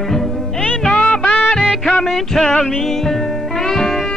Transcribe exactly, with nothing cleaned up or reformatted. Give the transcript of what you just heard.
Ain't nobody come and tell me.